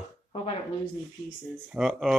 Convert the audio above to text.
Hope I don't lose any pieces. Uh-oh.